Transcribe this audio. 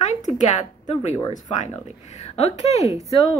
Time to get the rewards finally. Okay, so